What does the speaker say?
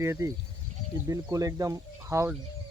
હતી એ બિલકુલ એકદમ હાવ.